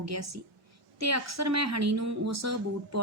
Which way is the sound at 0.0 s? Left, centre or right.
Right.